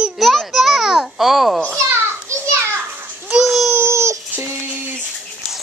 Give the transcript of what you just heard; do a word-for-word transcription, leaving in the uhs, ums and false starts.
Is that daddy? Oh. Yeah, yeah. Cheese.